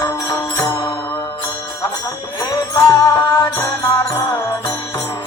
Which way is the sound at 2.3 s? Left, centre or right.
Left.